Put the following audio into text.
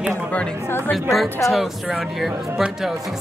It's burning. There's burnt toast around here. There's burnt toast. You can